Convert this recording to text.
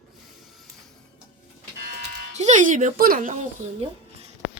진짜 이제 몇 번 안 남았거든요.